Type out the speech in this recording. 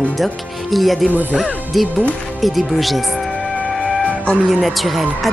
Languedoc, il y a des mauvais, des bons et des beaux gestes. En milieu naturel, à